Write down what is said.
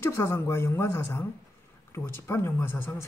직접사상과 연관사상, 그리고 집합연관사상.